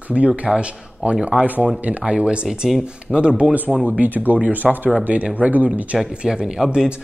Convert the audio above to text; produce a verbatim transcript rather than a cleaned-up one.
Clear cache on your iPhone in i O S eighteen. Another bonus one would be to go to your software update and regularly check if you have any updates.